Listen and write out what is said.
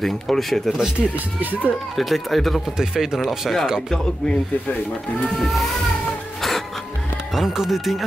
Ding. Holy shit, Wat is dit? Is dit de... Dit lijkt eerder op een tv dan een afzuigkap. Ja, ik dacht ook meer een tv, maar niet. Waarom kan dit ding